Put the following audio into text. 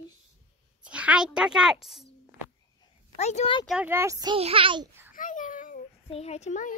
Say hi, daughters. Why do my daughters say hi? Hi guys. Say hi to my.